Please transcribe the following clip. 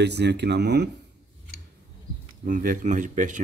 Leitezinho aqui na mão. Vamos ver aqui mais de pertinho.